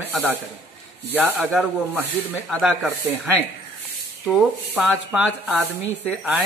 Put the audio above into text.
अदा करें, या अगर वो मस्जिद में अदा करते हैं तो 5-5 आदमी से आए।